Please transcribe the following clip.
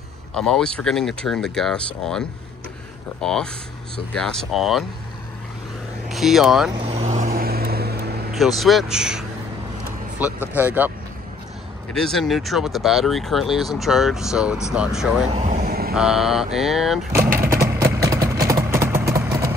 I'm always forgetting to turn the gas on or off. So gas on, key on, kill switch, flip the peg up. It is in neutral, but the battery currently isn't charged, so it's not showing. And